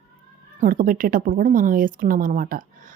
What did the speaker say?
ఉడకబెట్టేటప్పుడు కూడా మనం వేసుకున్నాం అనమాట.